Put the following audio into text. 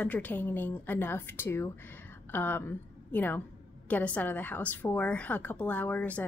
Entertaining enough to, you know, get us out of the house for a couple hours.